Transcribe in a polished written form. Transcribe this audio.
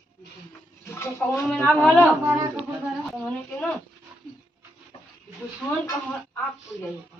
तो कौन में ना भलो उन्होंने के ना दुश्मन का हम आग हो जाए।